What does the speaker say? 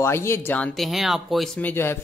तो आइए जानते हैं आपको इसमें जो है।